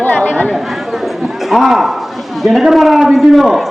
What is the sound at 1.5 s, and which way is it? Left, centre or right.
A man's voice, centre.